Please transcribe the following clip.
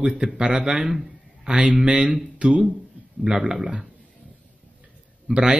With the paradigm I meant to blah blah blah. Brian.